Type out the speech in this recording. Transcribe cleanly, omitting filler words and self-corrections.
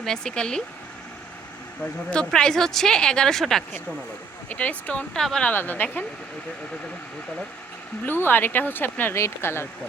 Basically. তো price হচ্ছে 1100 টাকা। এটার স্টোনটা আবার আলাদা, দেখেন। ব্লু, আর এটা হচ্ছে আপনার রেড কালার।